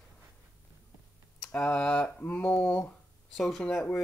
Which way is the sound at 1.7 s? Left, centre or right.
Centre.